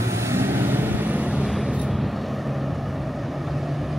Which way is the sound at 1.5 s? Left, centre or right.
Centre.